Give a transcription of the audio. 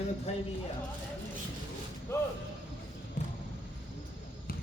타이밍이야.